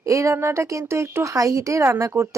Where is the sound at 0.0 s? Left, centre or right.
Right.